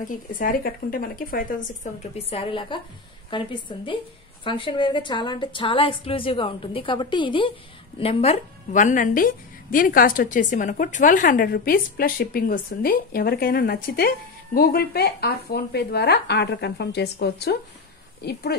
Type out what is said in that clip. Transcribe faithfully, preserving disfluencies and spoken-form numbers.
మనకి శారీ కట్టుకుంటే మనకి five thousand six thousand rupees sari లాగా కనిపిస్తుంది. ఫంక్షన్ వేర్ గా చాలా అంటే చాలా ఎక్స్క్లూజివ్ గా ఉంటుంది. కాబట్టి ఇది నెంబర్ వన్ అండి. దీని కాస్ట్ వచ్చేసి మనకు twelve hundred rupees plus shipping వస్తుంది. ఎవరికైనా నచ్చితే Google pay are phone pay ద్వారా ఆర్డర్ కన్ఫర్మ్ చేసుకోవచ్చు. ఇప్పుడు.